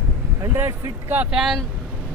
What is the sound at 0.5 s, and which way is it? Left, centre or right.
Speech, right.